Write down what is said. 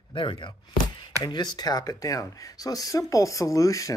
There we go. And you just tap it down. So a simple solution.